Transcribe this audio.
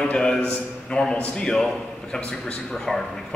Does normal steel become super, super hard when